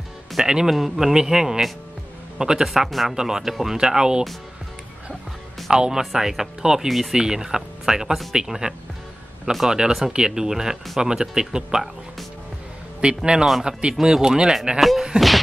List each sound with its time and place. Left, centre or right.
0.4 s speech: centre
2.6 s speech: centre
3.2 s a man's voice: centre
5.7 s speech: centre
7.2 s speech: centre
13.0 s a man's voice: right
14.8 s speech: centre